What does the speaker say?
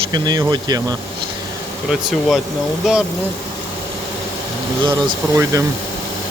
Не його тема. Працювати на удар, ну, зараз пройдемо.